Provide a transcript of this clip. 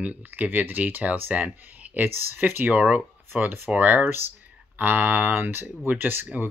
Give you the details then. It's €50 for the 4 hours, and we'll